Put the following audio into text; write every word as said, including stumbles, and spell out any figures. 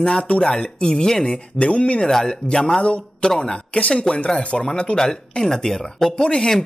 Natural y viene de un mineral llamado trona, que se encuentra de forma natural en la Tierra. O por ejemplo,